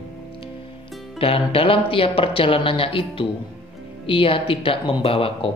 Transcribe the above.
Dan dalam tiap perjalanannya itu, ia tidak membawa koper.